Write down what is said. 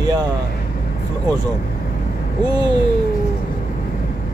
في الأجور.